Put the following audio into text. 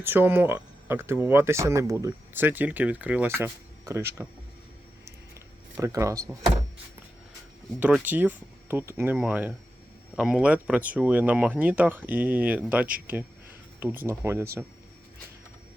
Цьому активуватися не будуть. Це тільки відкрилася кришка. Прекрасно. Дротів тут немає. Амулет працює на магнітах, і датчики тут знаходяться.